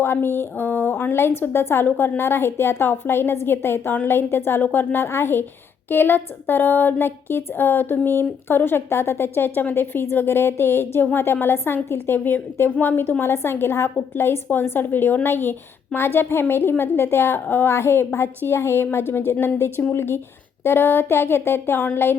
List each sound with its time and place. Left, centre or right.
0.0 s a woman's voice: left